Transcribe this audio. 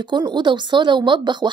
يكون أوضة وصالة ومطبخ.